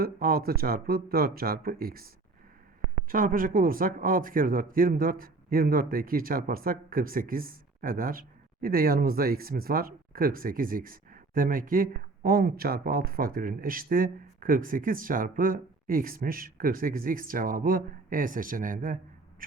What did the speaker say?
6 çarpı 4 çarpı x. Çarpacak olursak 6 kere 4 24. 24 ile 2'yi çarparsak 48 eder. Bir de yanımızda x'imiz var. 48x. Demek ki 10 çarpı 6 faktörünün eşiti 48 çarpı x'miş. 48x cevabı E seçeneğinde.